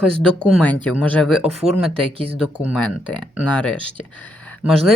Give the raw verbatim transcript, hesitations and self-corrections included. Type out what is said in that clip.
Документів, може, ви оформите якісь документи нарешті. Можливо,